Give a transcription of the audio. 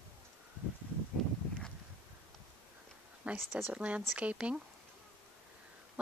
Nice desert landscaping.